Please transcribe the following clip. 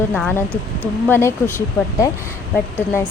ನಾನಂತೂ ತುಂಬಾ ಖುಷಿಪಟ್ಟೆ. ಬಟ್.